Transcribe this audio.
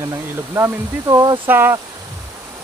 Yan ang ilog namin dito sa